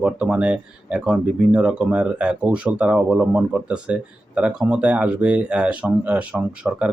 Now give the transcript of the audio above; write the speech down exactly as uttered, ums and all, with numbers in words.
বর্তমানে এখন বিভিন্ন রকমের কৌশল তারা অবলম্বন করতেছে। তারা ক্ষমতায় আসবে, সরকার।